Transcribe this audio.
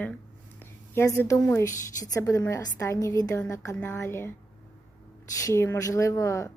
Я задумуюсь, чи це буде моє останнє відео на каналі, чи, можливо,